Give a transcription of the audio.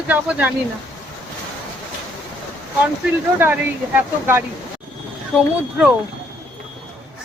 যাবো জানি না। কর্নফিল্ড রোড আর এই এত গাড়ি, সমুদ্র।